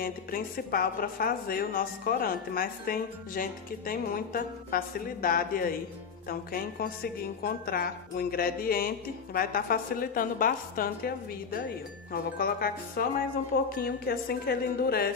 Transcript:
Principal para fazer o nosso corante, mas tem gente que tem muita facilidade aí. Então, quem conseguir encontrar o ingrediente vai estar facilitando bastante a vida aí. Eu vou colocar aqui só mais um pouquinho, que assim que ele endurece,